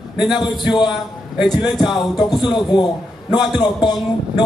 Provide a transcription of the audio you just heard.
Ne míabe viwoa, edzi le dza o, tɔkusu le ʋuɔ, ne woate nɔ kpɔ nu ne.